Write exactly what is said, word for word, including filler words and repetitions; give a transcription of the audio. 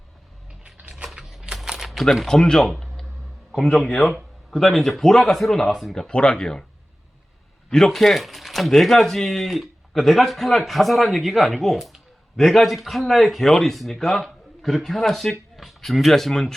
그 다음에 검정, 검정 계열, 그 다음에 이제 보라가 새로 나왔으니까 보라 계열. 이렇게 한 네 가지, 그러니까 네 가지 칼라를 다 사란 얘기가 아니고 네 가지 칼라의 계열이 있으니까 그렇게 하나씩 준비하시면.